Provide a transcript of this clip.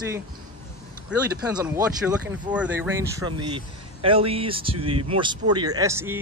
Really depends on what you're looking for. They range from the LEs to the more sportier SEs.